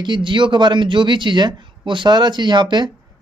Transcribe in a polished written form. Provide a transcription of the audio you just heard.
कि जियो के बारे में जो भी चीज़ है वो सारा चीज़ यहाँ पे।